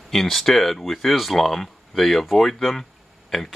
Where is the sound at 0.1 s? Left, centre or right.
Centre.